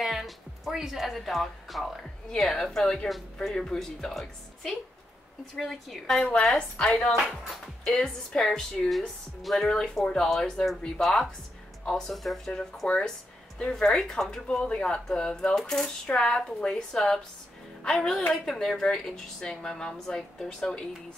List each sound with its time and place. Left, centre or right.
0.0 s a woman's voice: centre
8.8 s speech: centre
12.8 s a woman's voice: left